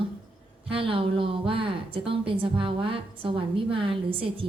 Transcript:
ถ้าเรารอว่าจะต้องเป็นสภาวะสวรรค์วิมานหรือเศรษฐี